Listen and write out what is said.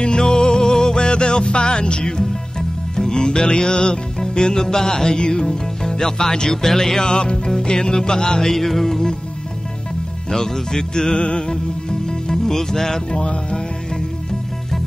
You know where they'll find you, belly up in the bayou. They'll find you belly up in the bayou. Another victim of that wine.